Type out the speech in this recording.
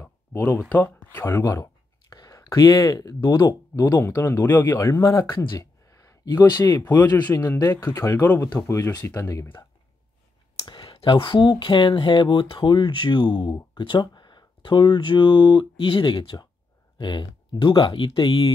뭐로부터? 결과로. 그의 노동 또는 노력이 얼마나 큰지 이것이 보여줄 수 있는데 그 결과로부터 보여줄 수 있다는 얘기입니다. 자, who can have told you? 그쵸? told you it이 되겠죠. 예, 누가 이때 이